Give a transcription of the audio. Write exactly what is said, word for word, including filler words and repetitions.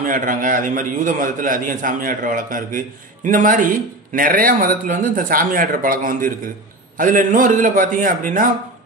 ஆடுறாங்க. அதே மாதிரி யூத மதத்தில் அதிகம் சாமி ஆடுற வழக்கம் இருக்குது. இந்த மாதிரி நிறையா மதத்தில் வந்து இந்த சாமி ஆடுற பழக்கம் வந்து இருக்குது. அதில் இன்னொரு இதில் பார்த்தீங்க அப்படின்னா.